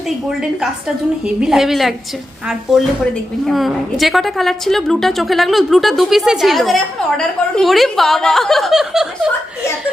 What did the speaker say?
এই গোল্ডেন কাজটার জন্য হেভি হেভি লাগছে। আর পরলে পরে দেখবেন কেমন লাগে। যে কটা কালার ছিল ব্লুটা চোখে লাগলো, ব্লুটা দু পিসে ছিল। যারা যারা এখন অর্ডার করো, ওরে বাবা। সত্যি এত।